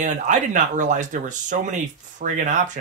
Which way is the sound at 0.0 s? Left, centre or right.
Right.